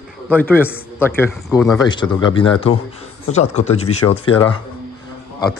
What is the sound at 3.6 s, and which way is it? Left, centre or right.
Speech, left.